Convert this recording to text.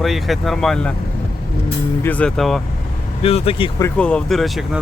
Проехать нормально. Без этого. Без вот таких приколов, дырочек на.